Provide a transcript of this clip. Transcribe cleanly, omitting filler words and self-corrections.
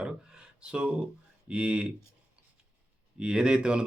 So ఈ ఏదైతే ఉన్నదో.